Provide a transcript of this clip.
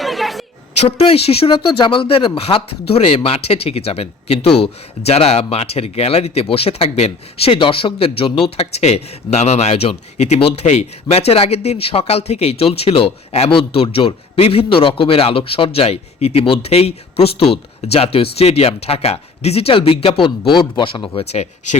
ছোট্ট এই শিশুরা তো জামালদের হাত ধরে মাঠে ঠিকই যাবেন, কিন্তু যারা মাঠের গ্যালারিতে বসে থাকবেন সেই দর্শকদের জন্যও থাকছে নানান আয়োজন। ইতিমধ্যেই ম্যাচের আগের দিন সকাল থেকেই চলছিল এমন তোড়জোড়। বিভিন্ন রকমের আলোকসজ্জায় ইতিমধ্যেই প্রস্তুত জাতীয় স্টেডিয়াম ঢাকা। ডিজিটাল বিজ্ঞাপন বোর্ড বসানো হয়েছে।